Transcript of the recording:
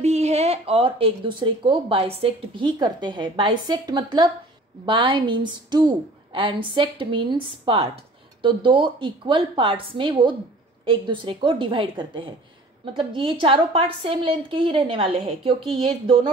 भी है और एक दूसरे को बाइसेक्ट भी करते हैं। बाइसेक्ट मतलब bi means two and sect means part, तो दो इक्वल पार्ट्स में वो एक दूसरे को डिवाइड करते हैं। मतलब ये चारों part same length के ही रहने वाले हैं, क्योंकि ये दोनों।